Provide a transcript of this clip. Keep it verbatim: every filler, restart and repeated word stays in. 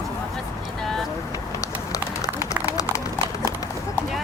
반갑습니다.